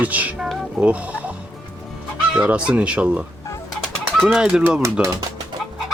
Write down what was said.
İç. Oh. Yarasın inşallah. Bu neydir la burada?